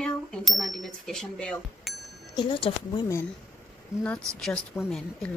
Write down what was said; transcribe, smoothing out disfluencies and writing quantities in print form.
And turn on the notification bell. A lot of women, not just women, a